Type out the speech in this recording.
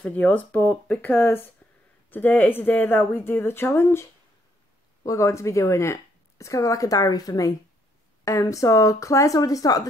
Videos, but because today is the day that we do the challenge, we're going to be doing it. It's kind of like a diary for me. So Claire's already started the